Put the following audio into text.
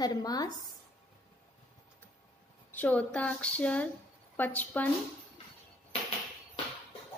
Thermos. चौथा अक्षर 55।